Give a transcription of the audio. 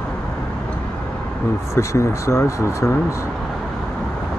Little fishing exercise for the Terns.